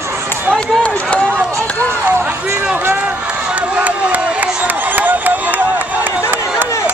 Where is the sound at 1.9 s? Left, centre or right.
Right.